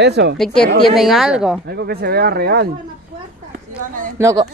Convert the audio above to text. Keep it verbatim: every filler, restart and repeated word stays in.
Eso. De que tienen algo. Algo que se vea real. No.